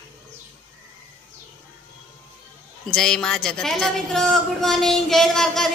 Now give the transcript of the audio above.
જય મા જગત. હેલો મિત્રો, ગુડ મોર્નિંગ, જય દ્વારકા.